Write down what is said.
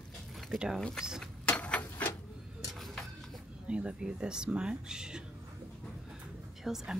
Puppy dogs. I love you this much. Feels empty.